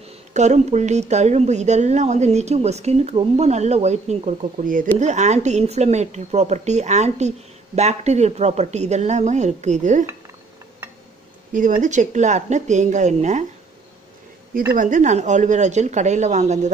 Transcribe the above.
கரும்புள்ளி, தழும்பு இதெல்லாம் வந்து நீக்கி உங்கள் ஸ்கின்னுக்கு ரொம்ப நல்ல ஒயிட்னிங் கொடுக்கக்கூடியது. வந்து anti inflammatory property, anti bacterial property இதெல்லாமே இருக்குது. இது வந்து செக்கில் ஆட்டின தேங்காய் எண்ணெய். இது வந்து நான் aloe vera gel கடையில் வாங்கினது.